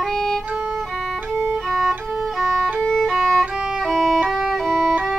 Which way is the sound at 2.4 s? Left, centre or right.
Centre.